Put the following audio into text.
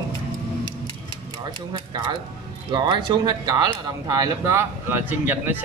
Gõ xuống hết cỡ, gõ xuống hết cỡ là đồng thời lúc đó là chân vịt nó.